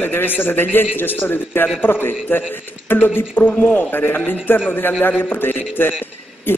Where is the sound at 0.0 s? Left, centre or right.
Left.